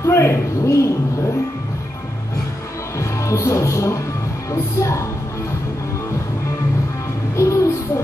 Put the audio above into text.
Three. Lean, baby. What's up, son? What's up? You do this for?